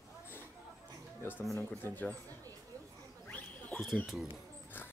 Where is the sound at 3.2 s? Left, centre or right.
Centre.